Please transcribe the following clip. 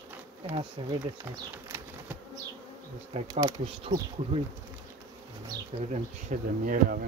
Ia să vedeți aici. Ăsta e capul stupului. Să vedem ce de miere avem.